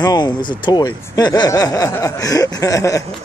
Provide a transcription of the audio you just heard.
Home. It's a toy.